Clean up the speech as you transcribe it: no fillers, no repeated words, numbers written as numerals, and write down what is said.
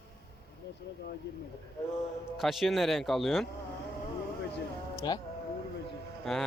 Ondan sonra daha girmedim. Kaşığı ne renk alıyorsun? Uğur böceği. He? Uğur böceği. Ha.